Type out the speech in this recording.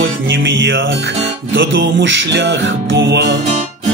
Самотнім як додому шлях бува.